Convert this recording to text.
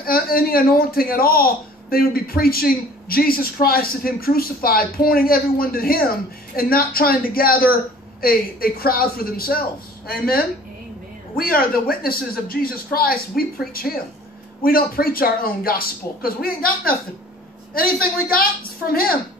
any anointing at all, they would be preaching Jesus Christ and Him crucified, pointing everyone to Him and not trying to gather a crowd for themselves. Amen? Amen. We are the witnesses of Jesus Christ. We preach Him. We don't preach our own gospel because we ain't got nothing. Anything we got is from Him.